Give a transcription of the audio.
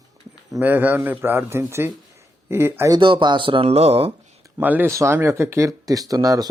మేఘాన్ని ప్రార్థించి ఈ ఐదో పాసురంలో మళ్ళీ స్వామి యొక్క కీర్తిస్తున్నారు.